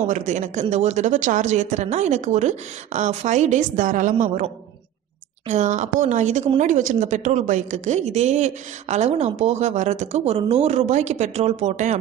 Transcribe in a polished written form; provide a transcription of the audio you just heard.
வருது எனக்கு. இந்த ஒரு தடவை சார்ஜ் ஏற்றுறேன்னா எனக்கு ஒரு 5 டேஸ் தாராளமாக வரும். அப்போது நான் இதுக்கு முன்னாடி வச்சுருந்த பெட்ரோல் பைக்குக்கு இதே அளவு நான் போக வர்றதுக்கு ஒரு 100 ரூபாய்க்கு பெட்ரோல் போட்டேன்.